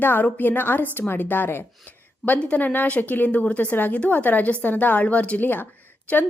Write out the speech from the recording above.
ಆರೋಪಿಯನ್ನ arrest ಮಾಡಿದ್ದಾರೆ. ಬಂಧಿತನನ್ನ ಶಕೀಲ್ ಎಂದು ಗುರುತಿಸಲಾಗಿದ್ದು, ಆತ ರಾಜಸ್ಥಾನದ ಆಳ್ವಾರ್ ಜಿಲ್ಲೆಯ ಚಂದ್.